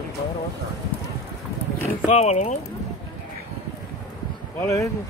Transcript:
Es un sábalo, ¿no? ¿Cuál es ese?